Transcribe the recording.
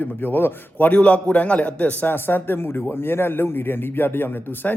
မပြောပါဘူး။ဂွာဒီယိုလာကိုတိုင်ကလည်းအသက်ဆန်းဆန်းသစ်မှုတွေကိုအမြဲတမ်းလုပ်နေတဲ့နည်းပြတစ်ယောက်နဲ့သူစမ်း